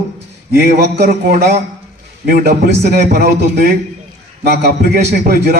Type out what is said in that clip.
ఏ ఒక్కరు కూడా మేము డబ్బులు ఇస్తేనే పని అవుతుంది, నాకు అప్లికేషన్ పోయి.